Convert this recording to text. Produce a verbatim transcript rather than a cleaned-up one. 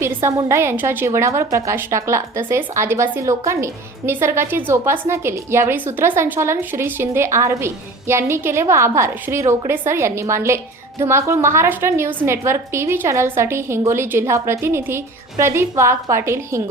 बिरसा मुंडा यांच्या जीवनावर प्रकाश टाकला. तसेच आदिवासी लोकांनी निसर्गाची जोपासना केली. यावेळी सूत्रसंचालन श्री शिंदे आर बी यांनी केले व आभार श्री रोकडे सर यांनी मानले. धुमाकूळ Maharashtra news network TV चॅनलसाठी Hingoli जिल्हा प्रतिनिधी प्रदीप वाघ पाटील, हिंगोली.